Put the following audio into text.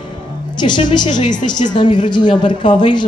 Cieszymy się, że jesteście z nami w rodzinie Oberkowej, że